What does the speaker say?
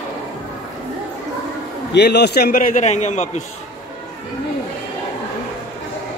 ये lost chamber है, इधर आएंगे हम वापस।